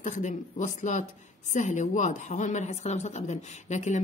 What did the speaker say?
استخدم وصلات سهلة وواضحة، هون ما رح استخدم وصلات أبدا، لكن لما.